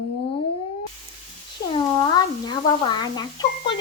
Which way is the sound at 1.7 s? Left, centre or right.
Centre.